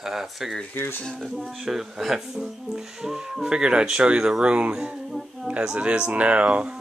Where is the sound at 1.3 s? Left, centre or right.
Centre; by 6.7 s right.